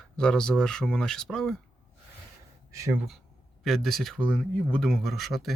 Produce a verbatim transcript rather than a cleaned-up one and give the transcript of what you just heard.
Зараз завершуємо наші справи. Ще п'ять-десять хвилин і будемо вирушати.